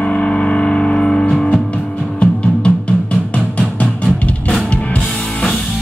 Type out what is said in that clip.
(no speech)